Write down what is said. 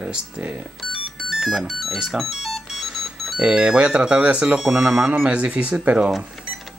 Bueno, ahí está. Voy a tratar de hacerlo con una mano, me es difícil, pero.